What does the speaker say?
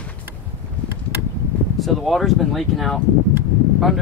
So the water's been leaking out under